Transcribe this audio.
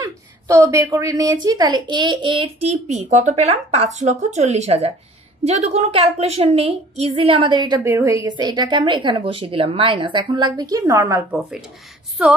তো বের করে নিয়েছি। তাহলে AATP কত পেলাম? 5,40,000। যেহেতু কোনো ক্যালকুলেশন নেই, ইজিলি আমাদের এটা বের হয়ে গেছে। এটাকে আমরা এখানে বসিয়ে দিলাম, মাইনাস। এখন লাগবে কি? Normal profit. So